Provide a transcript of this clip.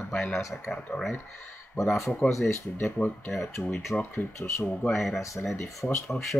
Binance account. All right, but our focus here is to deposit, to withdraw crypto. So we'll go ahead and select the first option.